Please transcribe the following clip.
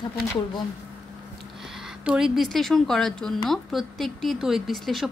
স্থাপন করব। তড়িৎ বিশ্লেষণ করার জন্য প্রত্যেকটি তড়িৎ বিশ্লেষক।